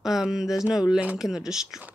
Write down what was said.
There's no link in the